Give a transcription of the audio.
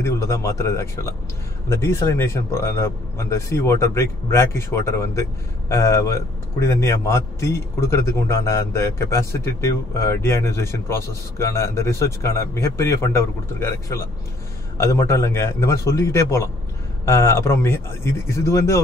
உள்ளதாக மாற்றுறது ஆக்சுவலாக. அந்த டீசலினேஷன், அந்த sea water brackish water வந்து குடி தண்ணியை மாற்றி கொடுக்கறதுக்கு உண்டான அந்த கெப்பாசிட்டிவ் டிஅயனைசேஷன் ப்ராசஸ்க்கான அந்த ரிசர்ச்க்கான மிகப்பெரிய ஃபண்ட் அவர் கொடுத்துருக்காரு ஆக்சுவலாக. அது மட்டும் இல்லைங்க, இந்த மாதிரி சொல்லிக்கிட்டே போகலாம். அப்புறம் இது வந்து.